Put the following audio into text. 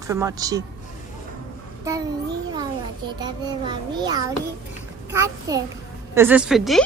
Für Mochi. Das ist nicht für Mochi, das ist für mich auch die Katze. Das ist für dich?